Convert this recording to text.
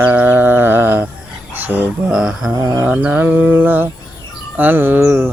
সুবহানাল্লাহ।